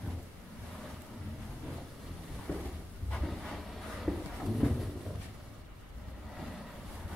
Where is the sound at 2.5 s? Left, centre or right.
Left.